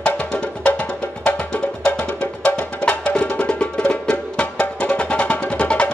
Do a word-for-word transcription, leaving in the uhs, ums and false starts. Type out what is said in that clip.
(no speech)